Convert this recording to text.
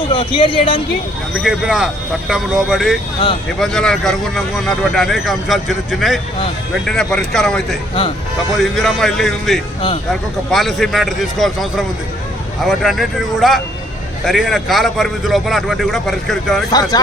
Clear చేయడానికి. అందుకే చెప్పిన చట్టం లోబడి నిబంధనలకు అనుగుణంగా ఉన్నటువంటి అనేక అంశాలు చిన్న చిన్నవి వెంటనే పరిష్కారం అవుతాయి. సపోజ్ ఇందిరమ్మ ఇల్లు ఉంది, దానికి ఒక పాలసీ మ్యాటర్ తీసుకోవాల్సిన అవసరం ఉంది. వాటి అన్నింటినీ కూడా సరైన కాల పరిమితి లోపల అటువంటి కూడా పరిష్కరించడానికి.